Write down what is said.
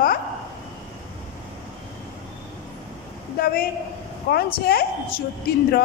દવે. કોણ છે? જ્યોતિન્દ્ર.